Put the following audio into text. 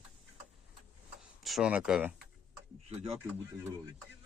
Що вона каже? Все, дякую, будьте здорові.